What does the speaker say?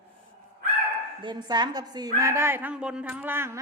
เด่น3กับ4มาได้ทั้งบนทั้งล่างนะ